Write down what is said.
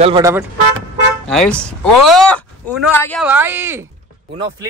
चल फटाफट। नाइस। ओ ऊनो आ गया भाई। Uno flip.